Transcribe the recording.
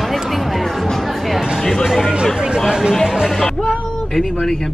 Well, Anybody can.